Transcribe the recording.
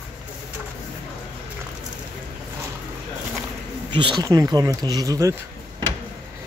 140 000 километр жүрдү дейт.